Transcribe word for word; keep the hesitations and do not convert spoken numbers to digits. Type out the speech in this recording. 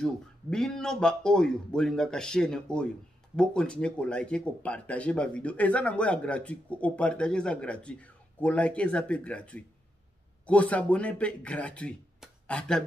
Bino baoyo bolingaka chaîne oyo, bokontinue kolike, kopartage bavideo. Eza nango ya gratuit, kopartage eza gratuit, kolike eza mpe gratuit, kos'abonner mpe gratuit. Ata.